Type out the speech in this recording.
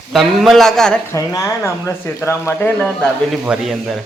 તમે મને લાગે અરે ખાઈને આયા ને હમણાં શેતરા માટે ને દાબેલી ભરી અંદર.